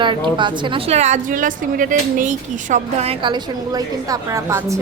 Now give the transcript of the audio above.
আর কি পাচ্ছেন। আসলে রাজ জুয়েলার্স লিমিটেডের নেই কি, সব ধরনের কালেকশনগুলোই কিন্তু আপনারা পাচ্ছেন।